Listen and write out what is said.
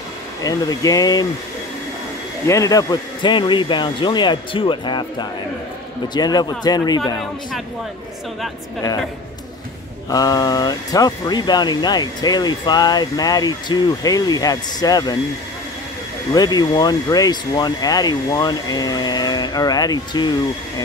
End of the game. You ended up with 10 rebounds. You only had 2 at halftime, but you ended up with 10 rebounds. I thought I only had 1, so that's better. Yeah. Tough rebounding night. Taylee 5, Maddie 2, Haley had 7, Libby 1, Grace 1, Addie 1, or Addie 2,